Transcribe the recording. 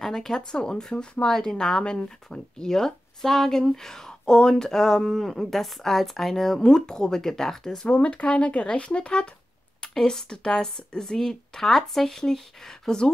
Einer Kerze und fünfmal den Namen von ihr sagen und das als eine Mutprobe gedacht ist. Womit keiner gerechnet hat, ist, dass sie tatsächlich versucht.